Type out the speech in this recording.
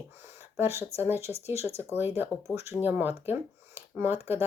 Перше, це найчастіше, це коли йде опущення матки. Матка.